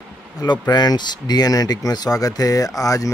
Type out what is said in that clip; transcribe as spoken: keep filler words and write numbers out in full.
Hello friends, D N antique में स्वागत है। आज मैं।